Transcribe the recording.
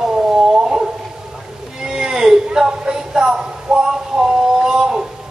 อง ที่จะไปจับกวางทอง